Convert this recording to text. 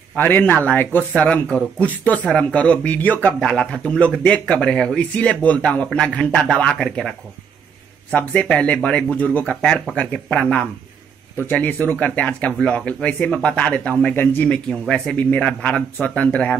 अरे नालायको, शर्म करो, कुछ तो शर्म करो। वीडियो कब डाला था, तुम लोग देख कब रहे हो? इसीलिए बोलता हूँ अपना घंटा दबा करके रखो। सबसे पहले बड़े बुजुर्गों का पैर पकड़ के प्रणाम। तो चलिए शुरू करते हैं आज का व्लॉग। वैसे मैं बता देता हूँ मैं गंजी में क्यों हूँ। वैसे भी मेरा भारत स्वतंत्र है।